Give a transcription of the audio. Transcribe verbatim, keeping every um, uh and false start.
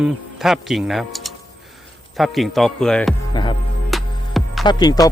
ทาบกิ่งนะครับ ทาบกิ่งตอเปลือยนะครับ ทาบกิ่งตอ